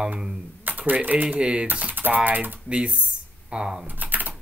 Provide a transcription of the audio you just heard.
created by this.